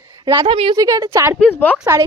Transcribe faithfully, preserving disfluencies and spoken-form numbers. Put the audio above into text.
রাধা মিউজিকের চার piece box আর।